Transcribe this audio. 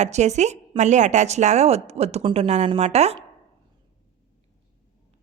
Cut చేసి మళ్ళీ attach లాగా ఒత్తుకుంటున్నాను అనమాట.